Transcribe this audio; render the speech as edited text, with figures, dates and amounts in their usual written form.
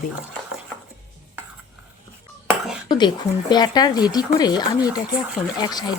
তো দেখুন, batter ready করে আমি এটাকে এখন এক সাইডে।